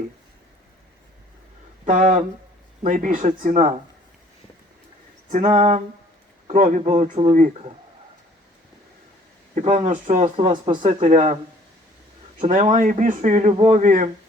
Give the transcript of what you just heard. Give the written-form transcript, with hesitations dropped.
Та найбільша ціна. Ціна крові Бога чоловіка. І певно, що слова Спасителя, що немає більшої любові.